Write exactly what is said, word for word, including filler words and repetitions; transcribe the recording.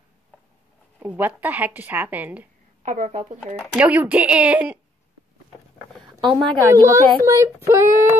What the heck just happened? I broke up with her. No, you didn't! Oh my god, you okay? My purse.